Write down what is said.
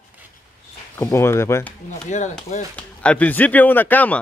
¿Cómo fue después? Una fiera después. Al principio una cama.